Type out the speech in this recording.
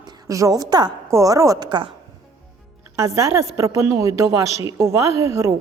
Жовта коротка. А зараз пропоную до вашої уваги гру.